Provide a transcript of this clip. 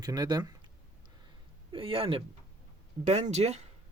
Neden? Yani bence.